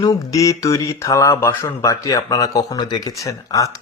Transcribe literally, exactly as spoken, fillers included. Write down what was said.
ঝিনুক দিয়ে তৈরি থালা, বাসন, বাটি আপনারা কখনো দেখেছেন? আজ।